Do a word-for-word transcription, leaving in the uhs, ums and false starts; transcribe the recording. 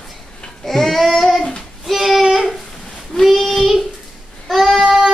Uh, two, three, uh.